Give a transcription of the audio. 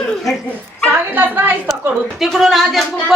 सांगितलंच नाही कडून तिकडून आज.